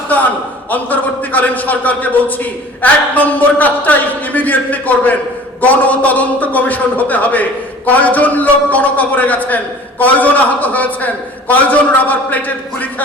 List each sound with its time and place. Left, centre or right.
0.7 s a man's voice: left